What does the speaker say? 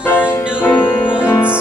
I know what's